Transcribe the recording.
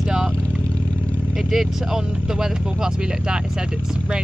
Dark. It did on the weather forecast we looked at, it said it's raining.